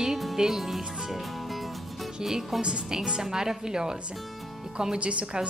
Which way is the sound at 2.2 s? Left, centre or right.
Centre.